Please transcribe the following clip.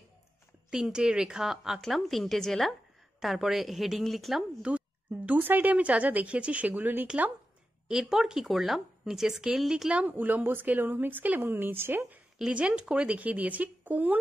তিনটে রেখা আঁকলাম তিনটে জেলার, তারপরে হেডিং লিখলাম, দু সাইডে আমি যা যা দেখিয়েছি সেগুলো লিখলাম। এরপর কি করলাম, নিচে স্কেল লিখলাম, উলম্ব স্কেল, অনুভূমিক স্কেল, এবং নিচে লিজেন্ড করে দেখিয়ে দিয়েছি কোন